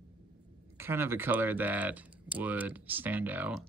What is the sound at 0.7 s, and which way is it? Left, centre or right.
Speech, centre.